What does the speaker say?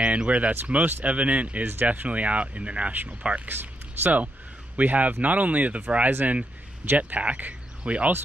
And where that's most evident is definitely out in the national parks. So we have not only the Verizon Jetpac, we also